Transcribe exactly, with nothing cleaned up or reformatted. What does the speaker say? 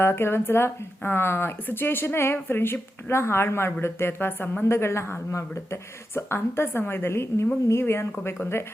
ಕೆಲವೊಂದ್ಸಲ ಸಿಚುಯೇಷನ್ನೇ ಫ್ರೆಂಡ್ಶಿಪ್ನ ಹಾಳು ಮಾಡಿಬಿಡುತ್ತೆ ಅಥವಾ ಸಂಬಂಧಗಳನ್ನ ಹಾಳು ಮಾಡಿಬಿಡುತ್ತೆ. ಸೊ ಅಂಥ ಸಮಯದಲ್ಲಿ ನಿಮಗೆ ನೀವು ಏನು ಅನ್ಕೋಬೇಕು ಅಂದರೆ.